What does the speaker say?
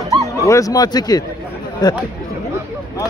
Where's my ticket?